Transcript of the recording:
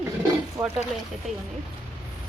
వాటర్లో వేసైతే ఇవ్వండి.